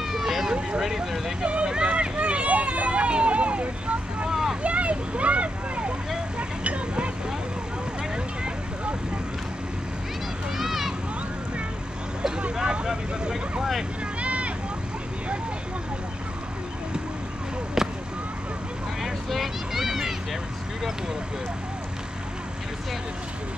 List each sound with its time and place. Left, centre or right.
0.0 s vehicle: centre
0.7 s speech: centre
1.4 s speech: right
1.7 s run: right
2.9 s vehicle: right
4.3 s vehicle: centre
4.6 s a sound: right
6.3 s vehicle: right
10.6 s a sound: centre
12.8 s speech: centre
14.2 s vehicle: right
17.8 s a sound: centre
19.2 s a sound: centre